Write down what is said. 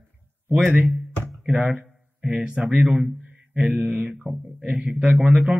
Puede crear, abrir ejecutar el comando chrome.